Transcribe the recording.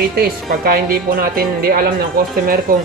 Pagka hindi po natin, hindi alam ng customer kung